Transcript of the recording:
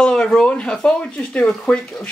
Hello everyone, I thought we'd just do a quick